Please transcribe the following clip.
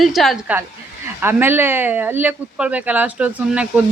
Charge ಖಾಲಿ. ಆಮೇಲೆ ಅಲ್ಲೇ ಕೂತ್ಕೊಳ್ಬೇಕಲ್ಲ ಅಷ್ಟೊತ್ತು ಸುಮ್ಮನೆ.